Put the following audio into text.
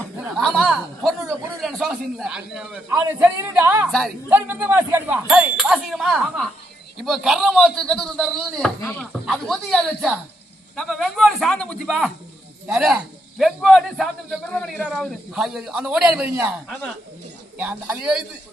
ஆமா, பொண்ணு பொண்ணு சோகசின்ல. அது சரி இருடா. சரி. சரி, மிருதங்க வாசி காட்டுப்பா. சரி, வாசிக்கணுமா? ஆமா. இப்போ கர்ணம் வாசி கத்து தரல நீ, அது ஒதுக்கி யார் வச்சா? நம்ம வெங்கோடு சாந்த முச்சிப்பா. யாரு? வெங்கோடு சாந்த மிருதம் அடிக்கிறார் அவரு. ஐயோ, அந்த ஓடியாரு போறீங்க. ஆமா. என் தலையே இது.